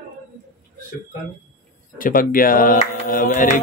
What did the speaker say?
चिपक गया। वेरी।